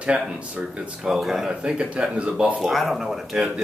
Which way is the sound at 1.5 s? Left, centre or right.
Right.